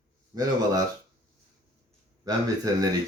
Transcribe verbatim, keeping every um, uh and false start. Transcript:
Merhabalar. Ben veteriner.